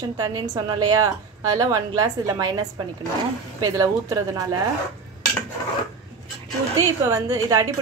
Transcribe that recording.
தண்ணின்னு சொன்னோம் இல்லையா, அதில் 1 கிளாஸ் இதில் மைனஸ் பண்ணிக்கணும். இப்போ இதில் ஊற்றுறதுனால ஊற்றி இப்போ வந்து இது அடி.